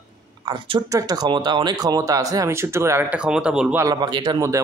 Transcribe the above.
আর ছোট্ট একটা ক্ষমতা, অনেক ক্ষমতা আছে, আমি ছোট্ট করে আরেকটা ক্ষমতা বলবো। আল্লাহ পাক এটার মধ্যে।